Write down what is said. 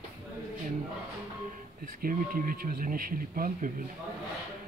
And this cavity, which was initially palpable,